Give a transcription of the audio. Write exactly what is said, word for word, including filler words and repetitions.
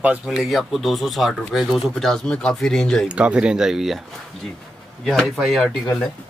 पास मिलेगी आपको दो सौ साठ रुपये, दो सौ पचास में काफ़ी रेंज आई हुई है। काफ़ी रेंज आई हुई है। जी। ये hi fi article है।